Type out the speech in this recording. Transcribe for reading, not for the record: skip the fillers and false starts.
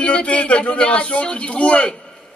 Communauté d'agglomération du Drouais.